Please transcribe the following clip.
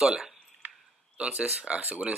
Entonces asegúrense.